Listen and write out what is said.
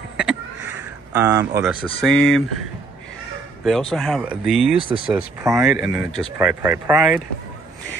Oh, that's the same. They also have these. This says Pride, and then it just Pride, Pride, Pride.